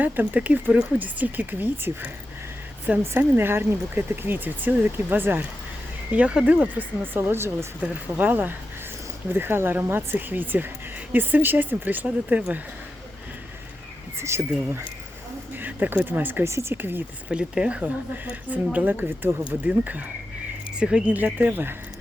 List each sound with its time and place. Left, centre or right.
0.0 s speech: right
6.1 s speech: centre; by 7.7 s right
7.8 s speech: right
12.0 s speech: centre
14.2 s speech: right
15.5 s a sound: right
16.0 s speech: right
16.4 s speech: right
17.2 s speech: centre
21.1 s speech: right